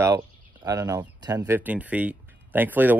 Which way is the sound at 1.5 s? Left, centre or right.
Right.